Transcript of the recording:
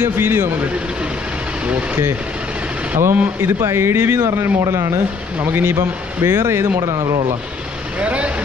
Feel ചെയ്യും നമുക്ക്. Okay, അപ്പം ഇതിപ്പോൾ ADV എന്ന് പറഞ്ഞൊരു മോഡലാണ്. നമുക്കിനിയിപ്പം വേറെ ഏത് മോഡലാണ് ബ്രോ ഉള്ളത്? വേറെ.